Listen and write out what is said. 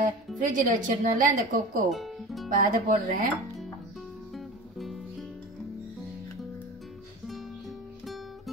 ஃப்ரிட்ஜில் வச்சுருந்தோம்ல அந்த கொக்கோ, இப்போ அதை போடுறேன்.